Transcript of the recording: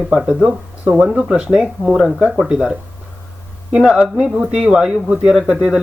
ಪಾಠದ್ದು. So ಒಂದು ಪ್ರಶ್ನೆ 3 ಅಂಕ ಕೊಟ್ಟಿದ್ದಾರೆ. ಇನ್ನು ಅಗ್ನಿಭೂತಿ ವಾಯುಭೂತಿಯರ ಕಥೆಯಲ್ಲಿ.